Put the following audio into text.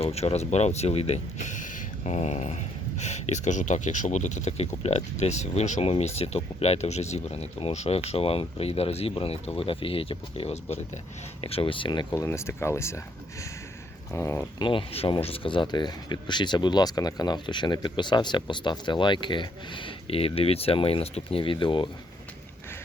Вчора збирав цілий день. О. І скажу так, якщо будете такий купляти десь в іншому місці, то купляйте вже зібраний, тому що якщо вам приїде розібраний, то ви офігієте, поки його зберете, якщо ви з цим ніколи не стикалися. От. Ну, що можу сказати, підпишіться, будь ласка, на канал, хто ще не підписався, поставте лайки і дивіться мої наступні відео.